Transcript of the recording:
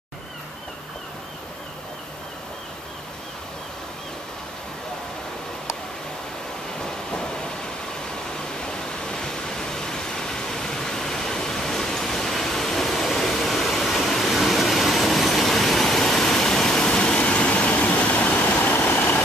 (no speech)